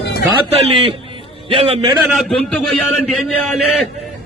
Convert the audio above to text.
కాతల్లి, ఇలా మెడ నా గొంతు కొయ్యాలంటే ఏం చేయాలి?